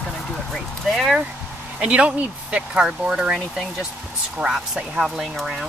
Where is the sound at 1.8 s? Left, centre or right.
Centre.